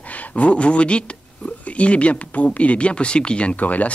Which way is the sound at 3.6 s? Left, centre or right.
Left.